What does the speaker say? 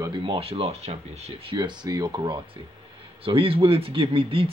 I do martial arts championships, UFC or karate. So he's willing to give me